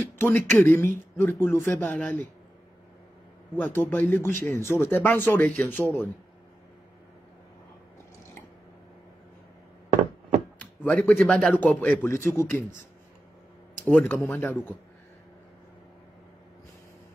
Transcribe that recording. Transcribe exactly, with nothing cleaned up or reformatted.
Tó ní kèrèmí lórí pé ló fẹ́ bá ara lẹ̀. Wà tó bá Elégùṣì ẹ̀ ń sọ̀rọ̀, tẹ́ bá ń sọ̀rọ̀ ẹ̀ ṣẹ̀ ń sọ̀rọ̀ ni. Ìwádìí pé tí n bá ń dárúkọ ẹ̀ political kings, owó nìkan mo máa ń dárúkọ.